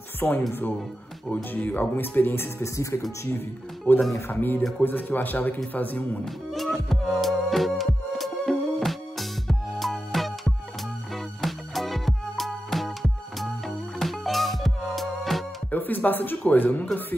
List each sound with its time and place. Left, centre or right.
0.2 s speech: left
2.0 s speech: left
2.4 s speech: left
3.9 s speech: left
6.5 s music: centre
15.7 s speech: left